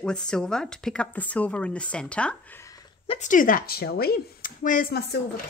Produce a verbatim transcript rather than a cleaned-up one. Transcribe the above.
With silver to pick up the silver in the center. Let's do that, shall we? Where's my silver